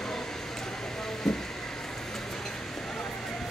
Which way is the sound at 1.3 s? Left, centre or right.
Centre.